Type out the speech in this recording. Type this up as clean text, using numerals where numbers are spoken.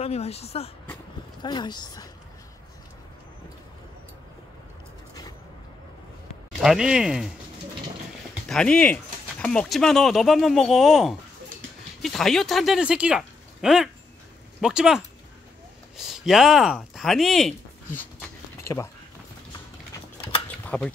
쌈이 맛있어? 쌈이 맛있어. 다니, 다니, 밥 먹지 마. 너 밥만 먹어. 이 다이어트 한다는 새끼가, 응? 먹지 마. 야, 다니, 비켜봐. 저 밥을.